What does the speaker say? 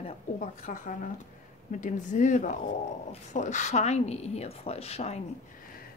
Der Oberkracher, ne? Mit dem Silber. Oh, voll shiny hier, voll shiny.